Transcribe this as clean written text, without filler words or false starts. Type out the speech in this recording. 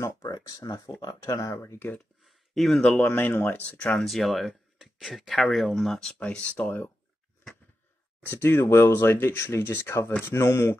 SnotBricks, and I thought that would turn out really good. Even the main lights are trans yellow to carry on that space style. To do the wheels, I literally just covered normal